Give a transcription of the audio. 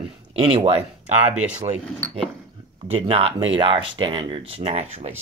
Anyway, obviously, it did not meet our standards naturally.